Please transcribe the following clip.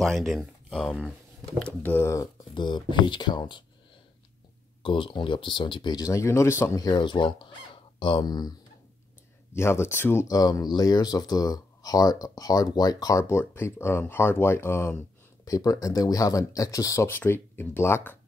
Binding, the page count goes only up to 70 pages. Now you notice something here as well. You have the two layers of the hard white cardboard paper, hard white paper, and then we have an extra substrate in black.